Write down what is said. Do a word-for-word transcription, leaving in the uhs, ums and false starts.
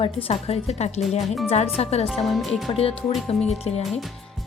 वाटी साखर इथे टाकलेली आहे. जाड साखर असल्यामुळे मी एक वाटीला थोडी कमी घेतलेली आहे.